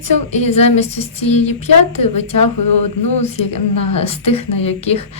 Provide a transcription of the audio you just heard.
І замість ось цієї п'ятої витягую одну з тих, на яких